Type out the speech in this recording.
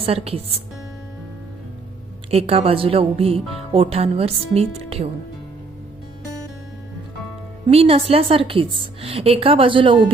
सारखीच एका बाजूला उभी, ओठांवर स्मित ठेवून. मी नसल्यासारखीच एका बाजूला उभी.